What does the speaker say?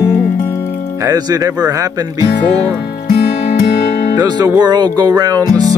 Has it ever happened before? Does the world go round the sun?